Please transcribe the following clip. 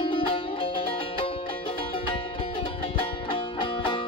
(no speech)